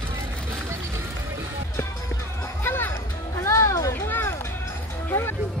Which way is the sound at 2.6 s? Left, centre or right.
Left.